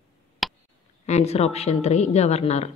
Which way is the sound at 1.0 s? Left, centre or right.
Left.